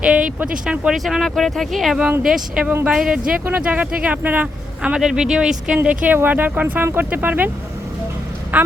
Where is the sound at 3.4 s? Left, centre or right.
Right.